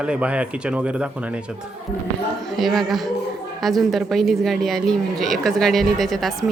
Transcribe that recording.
आले बाहेर किचन वगैरे दाखवून आणि याच्यात. हे बघा, अजून तर पहिलीच गाडी आली, म्हणजे एकच गाडी आली, त्याच्यात अस्मी.